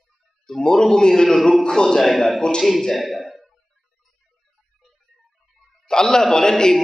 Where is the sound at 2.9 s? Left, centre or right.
Centre.